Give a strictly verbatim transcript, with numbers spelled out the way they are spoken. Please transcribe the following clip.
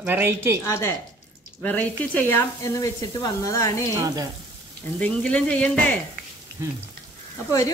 Variety. അതെ, variety ചെയ്യാം എന്ന് വെച്ചിട്ട് വന്നതാണ്. അതെ. എന്തെങ്കിലും ചെയ്യണ്ടേ? അപ്പൊ ഒരു